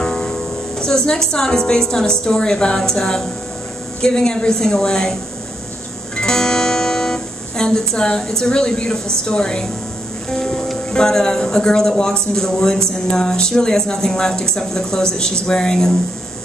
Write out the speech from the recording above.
So this next song is based on a story about giving everything away. And it's a really beautiful story about a girl that walks into the woods, and she really has nothing left except for the clothes that she's wearing and